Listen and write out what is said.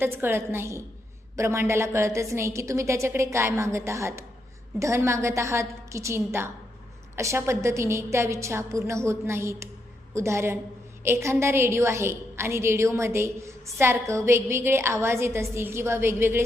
कळत नाही. ब्रह्मांडाला कळतच नाही की तुम्ही त्याच्याकडे काय मागत आहात, धन मागत आहात की चिंता. अशा पद्धतीने त्या इच्छा पूर्ण होत नाहीत. उदाहरण, एखादा रेडिओ आहे आणि रेडिओमध्ये सारखं वेगवेगळे आवाज येत असतील किंवा वेगवेगळे.